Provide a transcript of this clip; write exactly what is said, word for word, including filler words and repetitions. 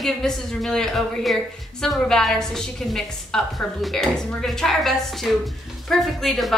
Give Missus Romelia over here some of her batter so she can mix up her blueberries. And we're gonna try our best to perfectly divide.